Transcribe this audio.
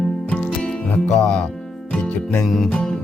แล้วก็อีกจุดหนึ่ง